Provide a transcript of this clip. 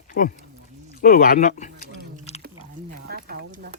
เออหวานเนาะ หวานเนาะ ปลาเผาเนาะ